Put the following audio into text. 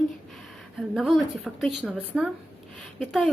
На вулиці фактично весна. Вітаю.